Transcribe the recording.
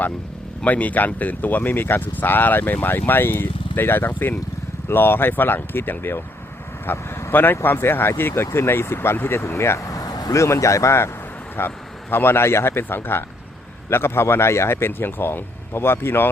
วันไม่มีการตื่นตัวไม่มีการศึกษาอะไรใหม่ ๆ ไม่ใด ๆ ทั้งสิ้น รอให้ฝรั่งคิดอย่างเดียว ครับเพราะฉะนั้นความเสียหายที่จะเกิดขึ้นในอีก10 วันที่จะถึงเนี่ยเรื่องมันใหญ่มากครับภาวนาอย่าให้เป็นสังขะ แล้วก็ภาวนาอย่าให้เป็นเชียงของ เพราะว่าพี่น้อง